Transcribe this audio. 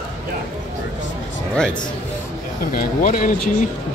Alright. Even kijken. Water Energy.